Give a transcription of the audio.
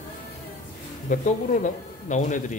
그러니까 떡으로 나온 애들이.